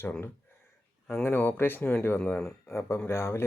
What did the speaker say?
ഉണ്ട്. അങ്ങനെ ഓപ്പറേഷന് വേണ്ടി വന്നതാണ്. അപ്പം രാവിലെ.